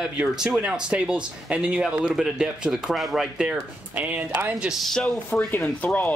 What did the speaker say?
Your two announce tables, and then you have a little bit of depth to the crowd right there. And I am just so freaking enthralled.